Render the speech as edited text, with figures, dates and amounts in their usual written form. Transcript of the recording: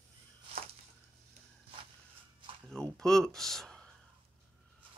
Old pups.